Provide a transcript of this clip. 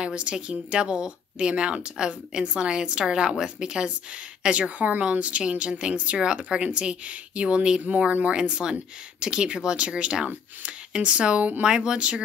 I was taking double the amount of insulin I had started out with, because as your hormones change and things throughout the pregnancy, you will need more and more insulin to keep your blood sugars down. And so my blood sugar